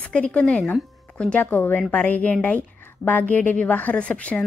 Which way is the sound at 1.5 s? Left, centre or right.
Left.